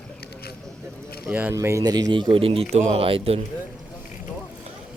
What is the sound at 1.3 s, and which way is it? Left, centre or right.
Speech, right.